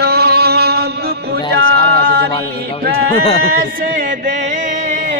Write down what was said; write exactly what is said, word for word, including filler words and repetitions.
लोग पुजारी पैसे दे।